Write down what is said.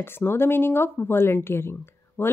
Let's know the meaning of volunteering.